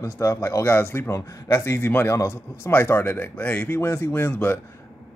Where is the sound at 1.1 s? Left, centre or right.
Left.